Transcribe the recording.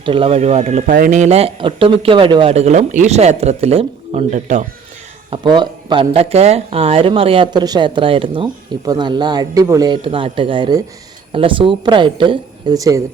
വഴിപാടുകൾ പഴനിയിലെ ഒട്ടുമിക്ക വഴിപാടുകളും ഈ ക്ഷേത്രത്തിൽ ഉണ്ട് കേട്ടോ. അപ്പോൾ പണ്ടൊക്കെ ആരും അറിയാത്തൊരു ക്ഷേത്രമായിരുന്നു. ഇപ്പോൾ നല്ല അടിപൊളിയായിട്ട് നാട്ടുകാർ നല്ല സൂപ്പറായിട്ട് ഇത് ചെയ്തിട്ടുണ്ട്.